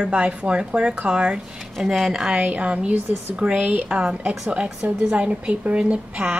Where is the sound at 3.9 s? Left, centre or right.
Centre.